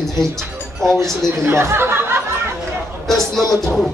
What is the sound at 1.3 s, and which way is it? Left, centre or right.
Speech, right.